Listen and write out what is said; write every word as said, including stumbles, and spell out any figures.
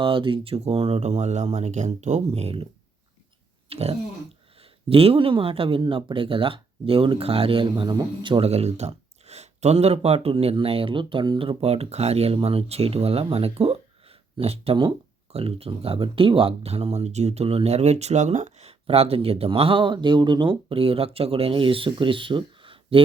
సంపాదించుకోవడం వల్ల మనకెంతో మేలు కదా. దేవుని మాట విన్నప్పుడే కదా దేవుని కార్యాలు మనము చూడగలుగుతాం. తొందరపాటు నిర్ణయాలు, తొందరపాటు కార్యాలు మనం చేయటం వల్ల మనకు నష్టము కలుగుతుంది. కాబట్టి వాగ్దానం మన జీవితంలో నెరవేర్చులాగున ప్రార్థన చేద్దాం. మహాదేవుడును ప్రియ రక్షకుడైన యేసుక్రీస్తు.